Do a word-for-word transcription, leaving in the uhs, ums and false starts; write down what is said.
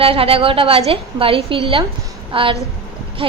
সাড়ে এগারোটা বাজে, বাড়ি ফিরলাম। আর।